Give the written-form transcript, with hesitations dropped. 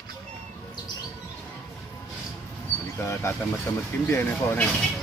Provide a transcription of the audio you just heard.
Hindi ka tatamad-tamad king bie, ne po, ne.